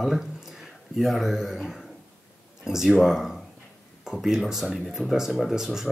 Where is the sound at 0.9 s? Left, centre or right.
Centre.